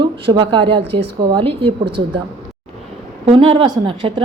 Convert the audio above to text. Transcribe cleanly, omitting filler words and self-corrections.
శుభకార్యాలు చేసుకోవాలి? ఇప్పుడు చూద్దాం. పునర్వసు నక్షత్రం.